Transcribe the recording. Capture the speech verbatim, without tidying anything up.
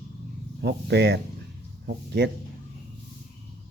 หกแปด หกเจ็ด